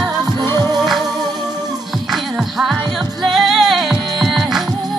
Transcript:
Faith in a higher place.